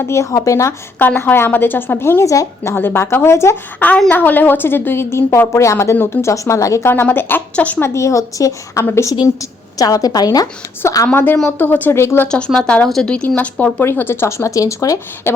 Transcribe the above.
দিয়ে হবে না, কারণ হয় আমাদের চশমা ভেঙে যায়, না হলে বাঁকা হয়ে যায়, আর না হলে হচ্ছে যে 2 দিন পর পরে আমাদের নতুন চশমা লাগে, কারণ আমাদের এক চশমা দিয়ে হচ্ছে আমরা বেশি দিন চালাতে পারি না। সো আমাদের মতো হচ্ছে রেগুলার চশমা তারা হচ্ছে 2-3 মাস পর পরই হচ্ছে চশমা চেঞ্জ করে। এবং